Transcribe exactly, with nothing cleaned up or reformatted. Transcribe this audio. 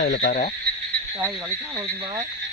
அதில் பாரு. வலிக்கா வலிக்கும்பா.